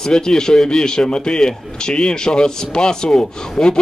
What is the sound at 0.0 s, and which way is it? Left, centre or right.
A man's voice, centre.